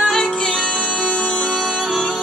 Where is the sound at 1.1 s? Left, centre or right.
Left.